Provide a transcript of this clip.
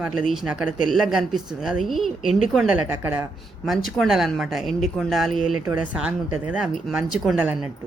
అట్లా తీసిన. అక్కడ తెల్లగా కనిపిస్తుంది అది ఎండికొండలట, అక్కడ మంచు కొండలు అనమాట. ఎండికొండలు ఏలేటోడ సాంగ్ ఉంటుంది కదా, అవి మంచు కొండలు అన్నట్టు.